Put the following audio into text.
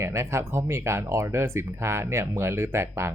นะครับเขามีการออเดอร์สินค้าเนี่ยเหมือนหรือแตกต่าง